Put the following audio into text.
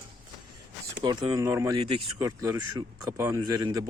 Sigortanın normal yedek sigortaları şu kapağın üzerinde.